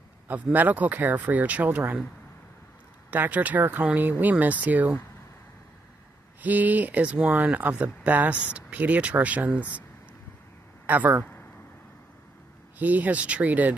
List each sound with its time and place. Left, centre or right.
0.3 s speech: right
3.1 s speech: right
6.4 s speech: right
10.9 s speech: right
12.7 s speech: right